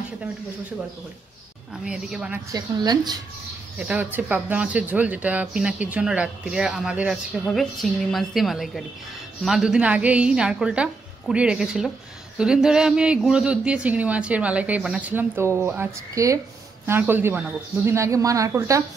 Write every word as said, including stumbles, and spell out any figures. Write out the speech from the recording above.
সাথে আমি একটু বসে বসে গল্প করি। আমি এদিকে বানাচ্ছি এখন লাঞ্চ। এটা হচ্ছে পাবদা মাছের ঝোল, যেটা পিনাকির জন্য রাত্রিরে। আমাদের আজকে হবে চিংড়ি মাছ দিয়ে মালাইকারি। মা দুদিন আগে এই নারকোলটা কুড়িয়ে রেখেছিল। দুদিন ধরে আমি এই গুঁড়ো দুধ দিয়ে চিংড়ি মাছের মালাইকারি বানাচ্ছিলাম, তো আজকে নারকোল দিয়ে বানাবো। দুদিন আগে মা নারকোলটা